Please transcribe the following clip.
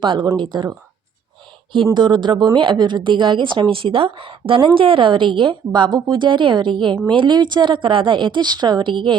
ಪಾಲ್ಗೊಂಡಿದ್ದರು. ಹಿಂದೂ ರುದ್ರಭೂಮಿ ಅಭಿವೃದ್ಧಿಗಾಗಿ ಶ್ರಮಿಸಿದ ಧನಂಜಯರವರಿಗೆ, ಬಾಬು ಪೂಜಾರಿ ಅವರಿಗೆ, ಮೇಲ್ವಿಚಾರಕರಾದ ಯತೀಶ್ರವರಿಗೆ.